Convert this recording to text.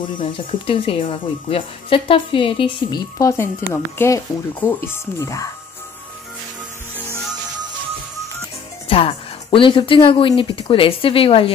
오르면서 급등세 이어가고 있고요. 세타퓨엘이 12% 넘게 오르고 있습니다. 자, 오늘 급등하고 있는 비트코인 SV 관련.